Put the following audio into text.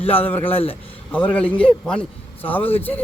இல்லாதவர்கள் அல்ல. அவர்கள் இங்கே பணி சாவகச்சேரி.